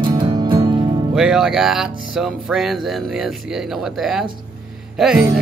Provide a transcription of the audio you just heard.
Well, I got some friends in the NCA. You know what they asked? Hey,